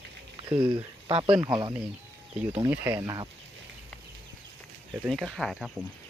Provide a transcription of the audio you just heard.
คือป้าเปิ้ลของเราเองจะอยู่ตรงนี้แทนนะครับ เดี๋ยวตัวนี้ก็ขาดครับผม